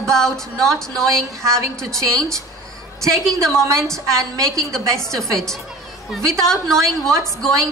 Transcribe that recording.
About not knowing, having to change, taking the moment and making the best of it. Without knowing what's going.